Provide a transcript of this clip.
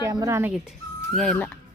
Camera ಆನಾಗೈತಿ ಈಗ ಇಲ್ಲ.